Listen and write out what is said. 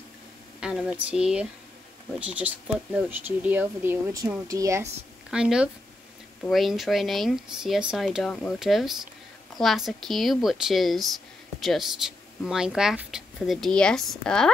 Animatee, which is just Footnote Studio for the original DS, kind of. Brain Training, CSI Dark Motives, Classic Cube, which is just Minecraft for the DS.